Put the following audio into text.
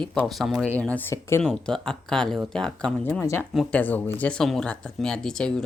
पावसामुळे येणं शक्य नव्हतं. अक्का आले होते. अक्का म्हणजे माझ्या मोठ्या जाऊबाई, ज्या समोर राहतात. मी आधीच्या व्हिडिओ.